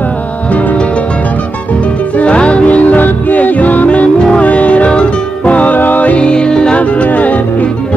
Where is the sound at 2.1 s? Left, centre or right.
Left.